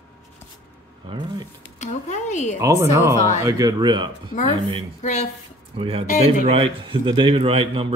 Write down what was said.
All right. Okay. All in all, fun. A good rip. Murph, I mean, Griff. We had the David Wright number.